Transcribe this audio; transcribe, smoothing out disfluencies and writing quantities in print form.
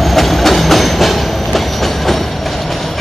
(no speech)